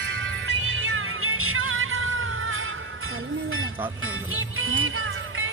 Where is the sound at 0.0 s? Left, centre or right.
Right.